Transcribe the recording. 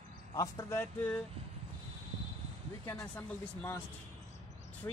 After that, we can assemble this mast. Three.